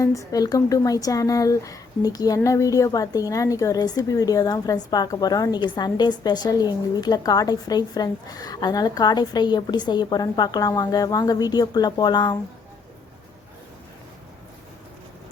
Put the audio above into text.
Friends, welcome to my channel. இன்றைக்கி என்ன video பார்த்தீங்கன்னா, இன்றைக்கி ஒரு ரெசிபி வீடியோ தான் ஃப்ரெண்ட்ஸ் பார்க்க போகிறோம். இன்றைக்கி சண்டே ஸ்பெஷல் எங்கள் வீட்டில் காடை ஃப்ரை ஃப்ரெண்ட்ஸ். அதனால் காடை ஃப்ரை எப்படி செய்ய போகிறோன்னு பார்க்கலாம். வாங்க வாங்க வீடியோக்குள்ளே போகலாம்.